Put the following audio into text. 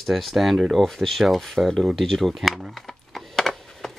A standard off-the-shelf little digital camera.